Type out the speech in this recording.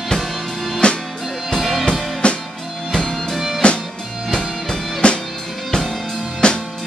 (no speech)